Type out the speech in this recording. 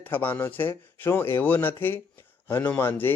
થવાનો છે, શું એવું નથી? હનુમાનજી.